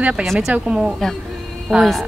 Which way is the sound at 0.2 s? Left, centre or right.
Centre.